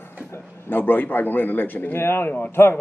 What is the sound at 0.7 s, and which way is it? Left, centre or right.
A man's voice, left.